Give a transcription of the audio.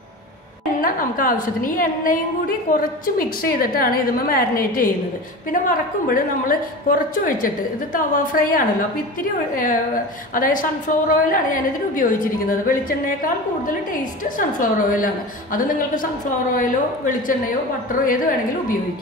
എണ്ണ നമുക്ക് ആവശ്യത്തിന് ഈ എണ്ണയും കൂടി കുറച്ച് മിക്സ് ചെയ്തിട്ടാണ് ഇതുമ്മ മാരിനേറ്റ് ചെയ്യുന്നത്. പിന്നെ വറക്കുമ്പോൾ നമ്മൾ കുറച്ച് ഒഴിച്ചിട്ട്, ഇത് തവ ഫ്രൈ ആണല്ലോ, അപ്പോൾ ഇത്തിരി അതായത് സൺഫ്ലവർ ഓയിലാണ് ഞാനിതിന് ഉപയോഗിച്ചിരിക്കുന്നത്. വെളിച്ചെണ്ണയേക്കാൾ കൂടുതൽ ടേസ്റ്റ് സൺഫ്ലവർ ഓയിലാണ്. അത് നിങ്ങൾക്ക് സൺഫ്ലവർ ഓയിലോ വെളിച്ചെണ്ണയോ ബട്ടറോ ഏത് വേണമെങ്കിലും ഉപയോഗിക്കാം.